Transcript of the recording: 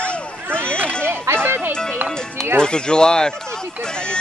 Boy, you're a hit. I bet Sam the 4th of July.